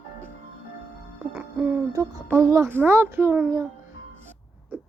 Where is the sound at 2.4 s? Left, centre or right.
Right.